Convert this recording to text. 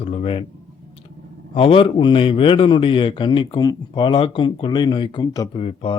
சொல்லுவேன். அவர் உன்னை வேடனுடைய கண்ணிக்கும் பாழாக்கும் கொள்ளை நோய்க்கும் தப்புவிப்பார்.